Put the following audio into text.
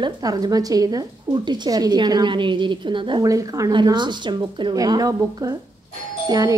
തർജ്ജമ ചെയ്ത് കൂട്ടിച്ചേർത്തിയാണ് ഞാൻ എഴുതിയിരിക്കുന്നത്. മുകളിൽ കാണുന്ന സിസ്റ്റം ബുക്കിലുള്ള യെല്ലോ ബുക്ക് ഞാൻ.